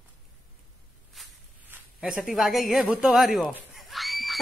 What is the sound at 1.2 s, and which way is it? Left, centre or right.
Walk, centre.